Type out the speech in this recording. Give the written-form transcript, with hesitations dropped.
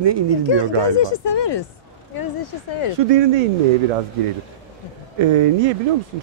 İnilmiyor galiba. Gözyaşı severiz. Gözyaşı severiz. Şu derine inmeye biraz girelim. Niye biliyor musun?